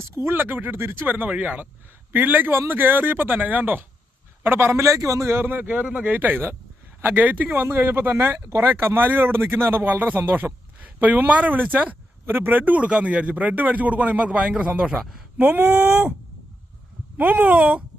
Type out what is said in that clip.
സ്കൂളിലൊക്കെ വിട്ടിട്ട് തിരിച്ചു വരുന്ന വഴിയാണ്. വീട്ടിലേക്ക് വന്ന് കയറിയപ്പോൾ തന്നെ ഞാൻ കണ്ടോ അവിടെ പറമ്പിലേക്ക് വന്ന് കയറുന്ന ഗേറ്റാണ് ഇത്. ആ ഗേറ്റിങ് വന്ന് കഴിഞ്ഞപ്പോൾ തന്നെ കുറേ കന്നാലികൾ ഇവിടെ നിൽക്കുന്നത് കണ്ടപ്പോൾ വളരെ സന്തോഷം. ഇപ്പോൾ ഇവന്മാരെ വിളിച്ച് ഒരു ബ്രെഡ് കൊടുക്കാമെന്ന് വിചാരിച്ചു. ബ്രെഡ് മേടിച്ച് കൊടുക്കുകയാണെങ്കിൽ ഇവന്മാർക്ക് ഭയങ്കര സന്തോഷമാണ്. മോമു മോമു.